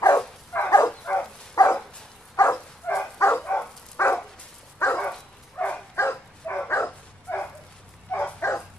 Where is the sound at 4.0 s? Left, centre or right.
Left.